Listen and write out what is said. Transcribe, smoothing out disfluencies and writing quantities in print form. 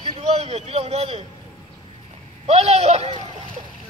دوباره ویچ لاؤندا جے۔ اوئے لے۔